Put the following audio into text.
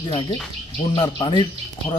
দিন আগে বন্যার পানির খরা।